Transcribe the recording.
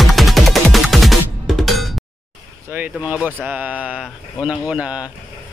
So ito mga boss, unang-una,